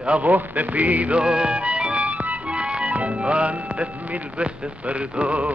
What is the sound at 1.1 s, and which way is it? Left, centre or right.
Speech, right.